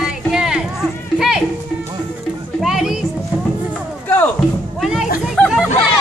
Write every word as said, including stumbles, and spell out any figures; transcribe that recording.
Good. Okay. Ready? Go! When I say go.